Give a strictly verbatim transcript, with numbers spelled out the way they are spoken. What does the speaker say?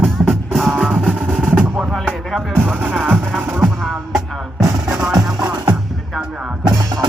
อ่า ขบวนพาเหรดนะครับเดินสวนสนามนะครับเคารพประธานอ่าเรียบร้อยแล้วก็จะเป็นการอ่าแสดงของ